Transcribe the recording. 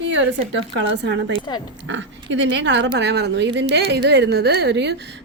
ഈ ഒരു set of കളേഴ്സാണ്. ഇതിന്റെ കളർ പറയാൻ മറന്നു. ഇതിന്റെ ഇത് വരുന്നത് ഒരു